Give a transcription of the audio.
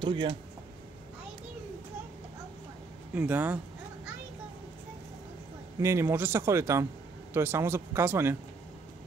Другия. Да. Не, не може да се ходи там. То е само за показване.